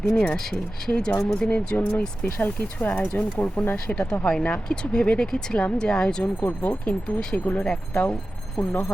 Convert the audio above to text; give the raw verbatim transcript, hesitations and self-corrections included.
দিনে আসে, সেই জন্মদিনের জন্য স্পেশাল কিছু আয়োজন করব না সেটা তো হয় না। কিছু ভেবে রেখেছিলাম যে আয়োজন করব, কিন্তু সেগুলোর একটাও পূর্ণ।